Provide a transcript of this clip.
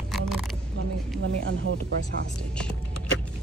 Let me unhold the breast hostage.